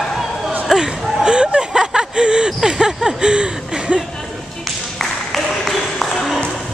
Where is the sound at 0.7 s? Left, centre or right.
Centre.